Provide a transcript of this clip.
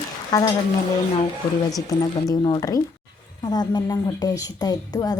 ಅದಾದ್ಮೇಲೆ ನಾವು ಪೂರಿ ಬಜ್ಜಿ ತಿನ್ನಕ್ಕೆ ಬಂದೀವಿ ನೋಡ್ರಿ. ಅದಾದ್ಮೇಲೆ ನಂಗೆ ಹೊಟ್ಟೆ ಹಸಿತಾ ಇತ್ತು. ಅದು.